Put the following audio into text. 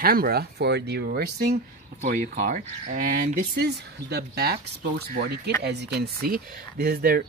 Camera for the reversing for your car, and this is the back sports body kit. As you can see, this is the